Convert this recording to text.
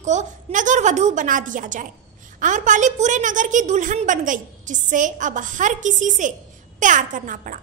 को नगर वधू बना दिया जाए। आम्रपाली पूरे नगर की दुल्हन बन गई, जिससे अब हर किसी से प्यार करना पड़ा।